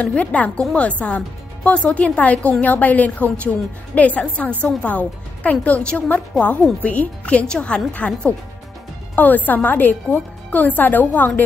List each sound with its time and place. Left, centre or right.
0.0 s speech: left